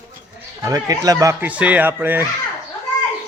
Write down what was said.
હવે કેટલા બાકી છે આપણે?